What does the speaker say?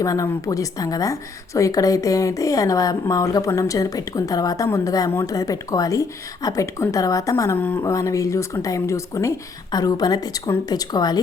మనం పూజిస్తాం కదా. సో ఇక్కడైతే ఆయన మామూలుగా పున్నం చంద్ర పెట్టుకున్న తర్వాత ముందుగా అమౌంట్ అనేది పెట్టుకోవాలి. ఆ పెట్టుకున్న తర్వాత మనం మన వీలు చూసుకుని టైం చూసుకుని ఆ రూపు అనేది తెచ్చుకోవాలి.